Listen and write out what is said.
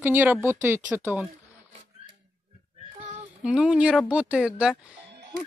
Не работает что-то он. Ну, не работает, да.